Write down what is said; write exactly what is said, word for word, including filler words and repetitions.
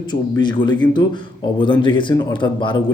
চব্বিশ গোলে কিন্তু অবদান রেখেছেন, অর্থাৎ বারো গোল।